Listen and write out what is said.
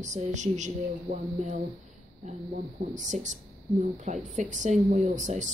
So it's usually a 1 mil and 1.6 mil plate fixing. We also